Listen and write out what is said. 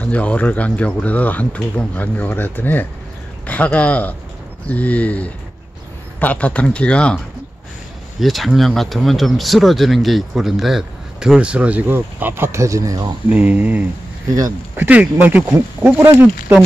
한 열흘 간격으로 해서 한 두 번 간격을 했더니 파가 이 빳빳한 기가 이 작년 같으면 좀 쓰러지는 게 있고 그런데 덜 쓰러지고 빳빳해지네요. 네. 그러니까 그때 막 이렇게 꼬부라졌던.